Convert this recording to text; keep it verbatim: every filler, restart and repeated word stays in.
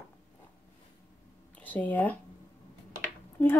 Så ja. Vi har.